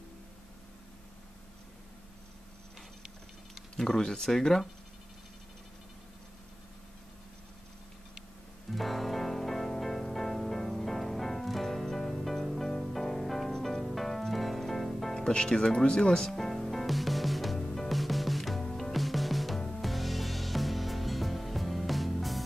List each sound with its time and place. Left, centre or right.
3.7 s speech: centre
8.7 s music: centre
15.1 s speech: centre
15.8 s music: left; by 22.4 s centre